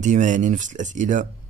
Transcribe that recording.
ديما يعني نفس الأسئلة.